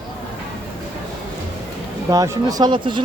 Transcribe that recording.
Daha şimdi salatacı.